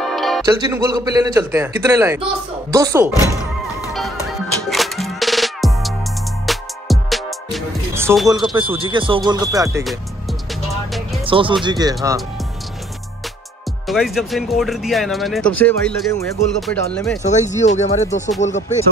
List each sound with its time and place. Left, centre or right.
0.1 s music: centre
0.5 s a man's voice: centre
4.6 s music: centre
8.5 s a man's voice: centre
10.5 s music: centre
11.2 s a man's voice: centre
13.8 s speech: centre
17.2 s speech: left